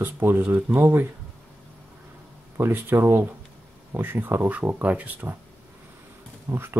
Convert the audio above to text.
Использует новый полистирол очень хорошего качества. Ну что